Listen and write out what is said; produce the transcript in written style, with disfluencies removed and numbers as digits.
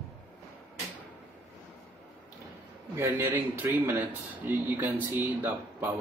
We are nearing 3 minutes. You can see the power.